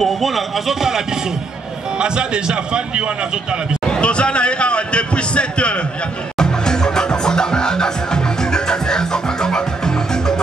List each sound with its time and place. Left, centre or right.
0.0 s a man's voice: centre
2.0 s a man's voice: right
3.8 s a man's voice: left
6.3 s music: centre